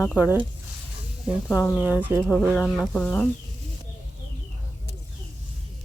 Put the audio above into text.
করে, কিন্তু আমি আজ এভাবে রান্না করলাম।